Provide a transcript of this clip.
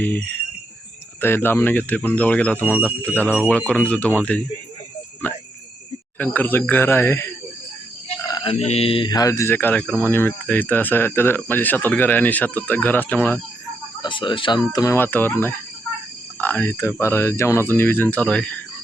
आता हे लांब नाही घेतोय, पण जवळ गेला तुम्हाला दाखवतो, त्याला ओळख करून देतो तुम्हाला त्याची. नाही, शंकरचं घर आहे आणि हळदीच्या कार्यक्रमानिमित्त इथं असं त्याचं म्हणजे शेतात घर आहे आणि शेतात घर असल्यामुळं असं शांतमय वातावरण आहे आणि इथं फार जेवणाचं नियोजन चालू आहे.